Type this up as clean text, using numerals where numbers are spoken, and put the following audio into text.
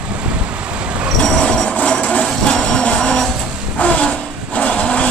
(no speech)